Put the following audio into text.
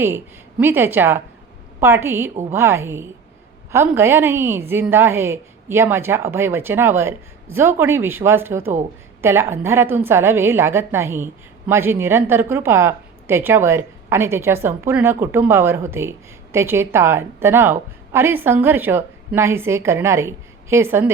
मी त्याच्या पाठी उभा आहे. हम गया नहीं, जिंदा है या माझ्या अभयवचनावर जो कोणी विश्वास ठेवतो त्याला अंधारातून चालावे लागत नाही. माझी निरंतर कृपा त्याच्यावर आणि त्याच्या संपूर्ण कुटुंबावर होते. त्याचे ताण, तणाव आणि संघर्ष नाहीसे करणारे हे संदेश.